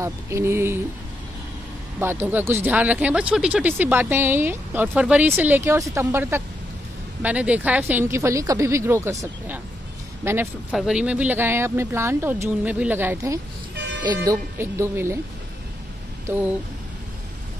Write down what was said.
आप इन्हीं बातों का कुछ ध्यान रखें। बस छोटी छोटी सी बातें हैं ये। और फरवरी से लेके और सितंबर तक मैंने देखा है सेम की फली कभी भी ग्रो कर सकते हैं आप। मैंने फरवरी में भी लगाए हैं अपने प्लांट और जून में भी लगाए थे एक दो वेले। तो।